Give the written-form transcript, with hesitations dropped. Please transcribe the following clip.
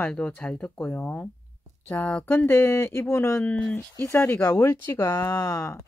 말도 잘 듣고요. 자, 근데 이분은 이 자리가 월지가